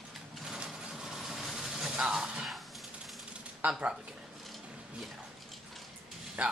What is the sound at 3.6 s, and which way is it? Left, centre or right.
Speech, right.